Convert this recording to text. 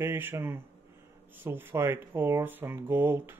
Sulfide ores and gold.